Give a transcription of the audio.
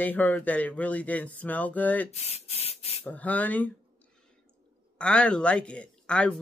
They heard that it really didn't smell good. But honey, I like it. I